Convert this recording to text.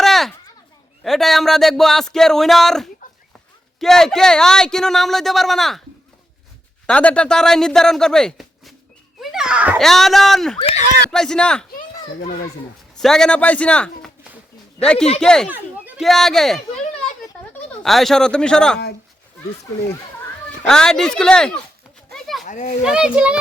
এটাই আমরা দেখবো আজকের উইনার কে কে। আয়, কোনো নাম লইতে পারবে না, তাদেরটা তারাই নির্ধারণ করবে। এনন পাইছি না, সেকেন্ডও পাইছি না। দেখি কে কে আগে। আয় সরো, তুমি সরো। আয় ডিসপ্লে।